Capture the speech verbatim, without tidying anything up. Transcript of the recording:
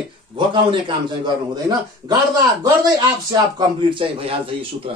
घोकाउने काम चाहिँ गर्नु हुँदैन। गर्दा गर्दै आफसे आफ कम्प्लिट चाहिँ भइहाल्छ यी सूत्र।